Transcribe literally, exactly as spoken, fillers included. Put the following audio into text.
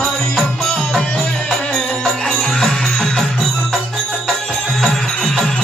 மாரியம்மாவே.